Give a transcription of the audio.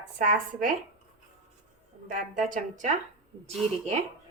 ಸಾಸಿವೆ, ಒಂದು ಅರ್ಧ ಚಮಚ ಜೀರಿಗೆ.